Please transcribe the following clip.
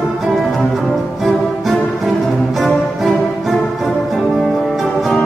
(no speech)